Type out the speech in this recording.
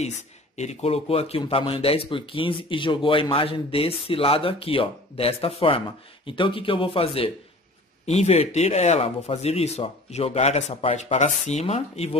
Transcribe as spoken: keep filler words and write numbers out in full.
Ele colocou aqui um tamanho dez por quinze e jogou a imagem desse lado aqui, ó, desta forma. Então o que que eu vou fazer? Inverter ela, vou fazer isso, ó, jogar essa parte para cima e vou